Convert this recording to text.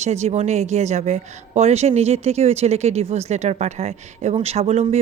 সে জীবনে এগিয়ে যাবে। পরে সে নিজের থেকে ওই ছেলেকে ডিভোর্স লেটার পাঠায় এবং স্বাবলম্বী।